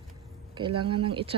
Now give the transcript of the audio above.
Kailangan ng